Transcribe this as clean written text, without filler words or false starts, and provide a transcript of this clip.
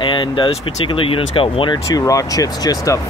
And this particular unit's got one or two rock chips just up